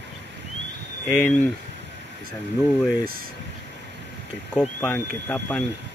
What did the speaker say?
En esas nubes que copan, que tapan.